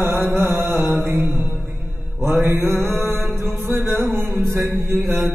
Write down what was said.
هذه وإن تصبهم سيئة.